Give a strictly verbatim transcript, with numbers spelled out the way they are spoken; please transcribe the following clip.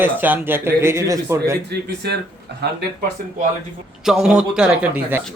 চান যে একটা রেডি ড্রেস পরবেন। থ্রি পিসের hundred percent quality. চমৎকার একটা ডিজাইন।